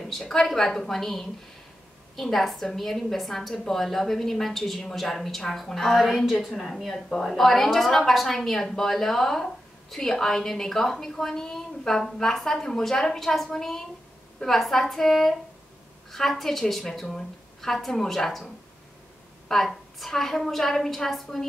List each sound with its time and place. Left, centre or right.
0.1 s a woman's voice: centre